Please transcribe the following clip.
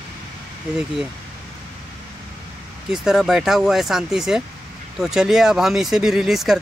ये देखिए किस तरह बैठा हुआ है शांति से। तो चलिए अब हम इसे भी रिलीज़ करते।